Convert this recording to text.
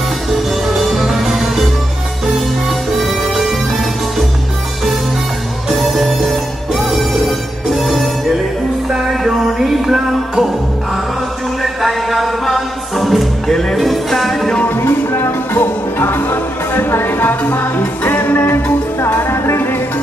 Que le gusta Johnny Blanco, arroz, chuleta y garbanzo. Que le gusta Johnny Blanco, arroz, chuleta y garbanzo. Y que le gustará René.